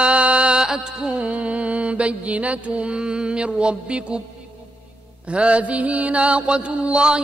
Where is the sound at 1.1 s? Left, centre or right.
Right.